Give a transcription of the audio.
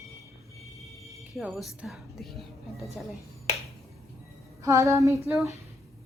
কি অবস্থা দেখি, ফ্যানটা চালাই। খাওয়া দাওয়া মিটলো।